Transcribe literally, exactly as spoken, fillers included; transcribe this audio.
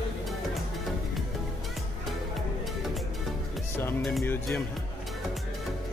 सामने म्यूजियम है।